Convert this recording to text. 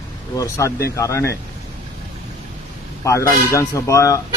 વરસાદને કારણે પાદરા વિધાનસભા.